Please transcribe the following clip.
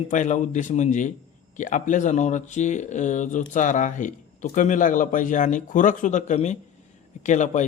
पहिला उद्देश म्हणजे की आपल्या जनावरांची जो चारा आहे तो कमी लागला पाहिजे आणि खुराकसुद्धा कमी केला पाहिजे.